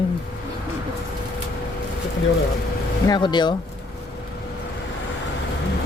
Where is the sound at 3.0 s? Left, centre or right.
Centre.